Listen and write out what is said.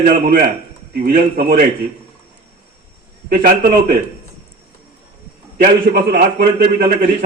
ज्याला म्हणूया ती विजन समोर यायची. ते शांत नव्हते. त्या दिवशीपासून आजपर्यंत मी त्यांना कधी.